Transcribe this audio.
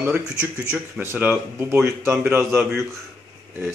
Bunları küçük küçük, mesela bu boyuttan biraz daha büyük.